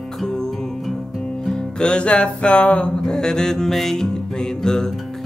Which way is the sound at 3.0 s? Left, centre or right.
Centre.